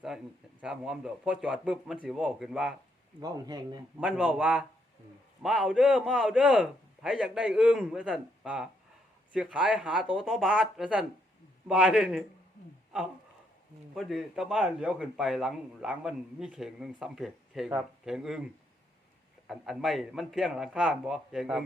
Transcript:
สามหัวมันดอก พอจอดปุ๊บมันสิเว้าขึ้นว่า เว้าแฮงนะ มันเว้าว่า มาเอาเด้อ มาเอาเด้อ ไผอยากได้อึ่ง ว่าซั่น ว่าสิขายห้าโตต่อบาท ว่าซั่น บาทนี่ เอ้า พอดีอาตมาเหลียวขึ้นไปหลังมันมีเข่งหนึ่งซ้ำเพชร เข่ง ครับ เข่งอึ่ง อันไม้มันเพียงหลังคาบ่ เข่งอึ่ง